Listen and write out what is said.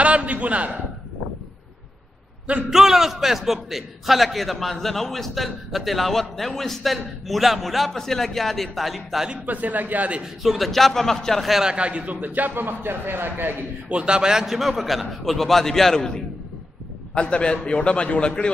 حرام دي، ګناه ده. نن ټوله ورځ فیسبوک دی، خلک یې د مانځه نه وویستل، د تلاوت نه وویستل، مولا مولا پسې لګیا دی، طالب طالب پسې لګیا دی، څوک د چا په مخ چرخی راکاږي، څوک د چا په مخ چرخی راکاږي. اوس دا بیان چې مې وکړ که نه، اوس به بعضې بیا راوځي، هلته به یو ډمه جوړه کړې.